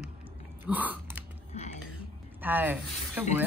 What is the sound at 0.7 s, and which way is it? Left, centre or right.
Biting, centre.